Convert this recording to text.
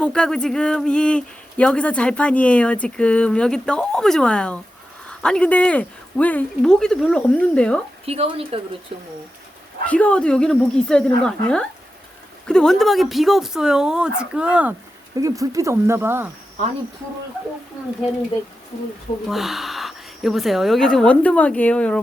못 가고 지금 여기서 잘판이에요. 지금 여기 너무 좋아요. 아니 근데 왜 모기도 별로 없는데요? 비가 오니까 그렇죠 뭐. 비가 와도 여기는 모기 있어야 되는 거 아니야? 근데 원두막에 비가 없어요 지금. 여기 불빛도 없나 봐. 아니 불을 꽂으면 되는데 불을 저기 와, 이거 보세요. 여기 지금 원두막이에요, 여러분.